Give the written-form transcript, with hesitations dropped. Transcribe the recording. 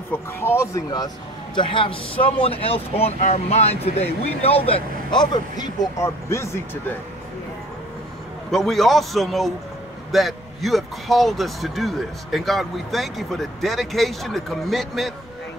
For causing us to have someone else on our mind today. We know that other people are busy today, but we also know that you have called us to do this. And God, we thank you for the dedication, the commitment.